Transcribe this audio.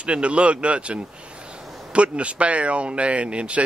The lug nuts and putting the spare on there and said.